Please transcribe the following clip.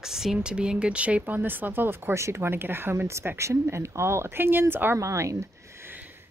Seem to be in good shape on this level. Of course, you'd want to get a home inspection, and all opinions are mine.